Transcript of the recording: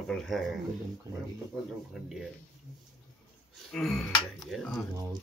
हाँ, कदम खंडी। कदम खंडी है।